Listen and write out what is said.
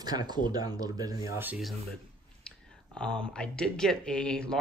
Kind of cooled down a little bit in the off season, but I did get a